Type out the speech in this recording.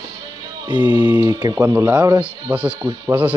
Y que cuando la abras vas a